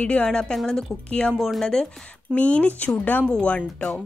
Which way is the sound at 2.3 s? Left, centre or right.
Left.